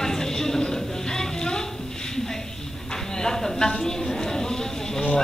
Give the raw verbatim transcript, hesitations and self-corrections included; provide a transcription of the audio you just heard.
Martine.